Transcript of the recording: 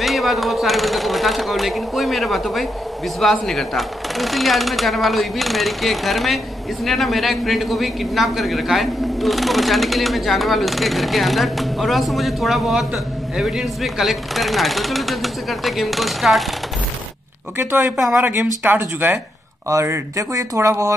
मैं ये बात बहुत सारे बंदों को बता चुका हूँ, लेकिन कोई मेरे बातों पर विश्वास नहीं करता। तो इसीलिए आज मैं जाने वाला हूँ इविल मैरी के घर में। इसने ना मेरा एक फ्रेंड को भी किडनैप करके रखा है, तो उसको बचाने के लिए मैं जाने वाला हूँ उसके घर के अंदर, और वहाँ से मुझे थोड़ा बहुत एविडेंस भी कलेक्ट करना है। तो चलो जल्दी से करते हैं गेम को स्टार्ट। ओके, तो यहाँ पे हमारा गेम स्टार्ट हो चुका है और देखो ये थोड़ा बहुत।